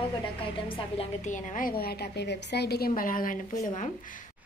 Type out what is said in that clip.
ගොඩක් අයිටම්ස් අපි ළඟ තියෙනවා. ඒවා ඔයාට අපේ වෙබ්සයිට් එකෙන් බලා ගන්න පුළුවන්.